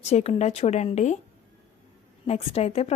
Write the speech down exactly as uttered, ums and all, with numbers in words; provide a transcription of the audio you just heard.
చేయకుండా చూడండి. నెక్స్ట్ అయితే.